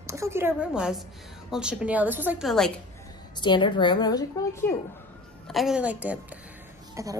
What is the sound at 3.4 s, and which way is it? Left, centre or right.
A woman's voice, centre.